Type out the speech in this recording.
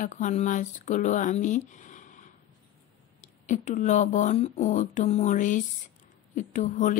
এখন মাছগুলো আমি একটু লবণ ও একটু মরিচ, একটু হলুদ।